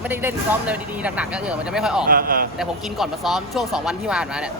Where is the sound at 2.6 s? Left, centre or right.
Centre.